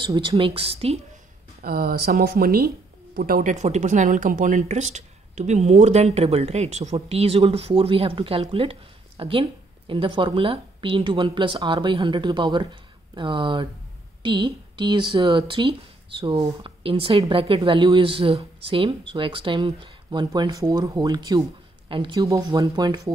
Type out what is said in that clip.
Which makes the sum of money put out at 40% annual compound interest to be more than tripled, right? So for t is equal to 4, we have to calculate again in the formula P into 1 plus R by 100 to the power t. T is 3, so inside bracket value is same, so x time 1.4 whole cube, and cube of 1.4.